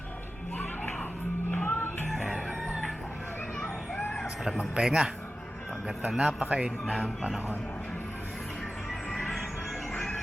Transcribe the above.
Ayan. Sarap magpahinga. Pag ganito napakainit ng panahon.